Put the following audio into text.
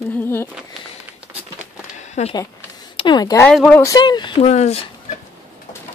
Okay. Anyway, guys, what I was saying was.